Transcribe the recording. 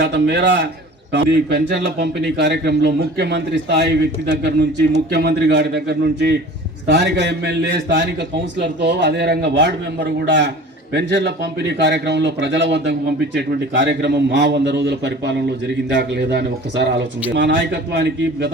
మేర ఈ పెన్షన్ల పంపిణీ కార్యక్రమంలో ముఖ్యమంత్రి స్థాయి వ్యక్తి దగ్గర నుంచి, ముఖ్యమంత్రి గారి దగ్గర నుంచి, స్థానిక ఎమ్మెల్యే, స్థానిక కౌన్సిలర్తో, అదే రంగా వార్డు మెంబర్ కూడా పెన్షన్ల పంపిణీ కార్యక్రమంలో ప్రజల వద్దకు పంపించేటువంటి కార్యక్రమం మా 100 రోజుల పరిపాలనలో జరిగిందా లేదా అని ఒక్కసారి ఆలోచన చేయండి. మా నాయకత్వానికి గత